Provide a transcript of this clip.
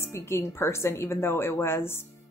Speaking person, even though it was